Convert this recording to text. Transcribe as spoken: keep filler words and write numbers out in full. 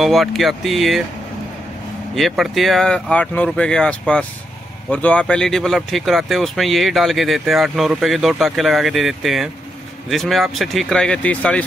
वाट की आती है ये, ये पड़ती है आठ नौ रुपये के आसपास। और जो आप L E D bulb ठीक कराते हैं उसमें यही डाल के देते हैं, आठ नौ रुपये के दो टाके लगा के दे देते हैं, जिसमें आपसे ठीक कराएगा तीस चालीस।